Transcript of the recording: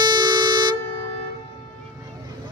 (no speech)